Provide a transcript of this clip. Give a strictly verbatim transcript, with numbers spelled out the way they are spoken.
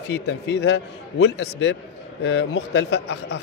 في تنفيذها، والأسباب مختلفة.